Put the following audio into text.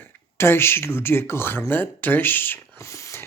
Cześć ludzie kochane, cześć.